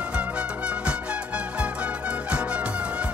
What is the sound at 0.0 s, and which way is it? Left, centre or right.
Music, right.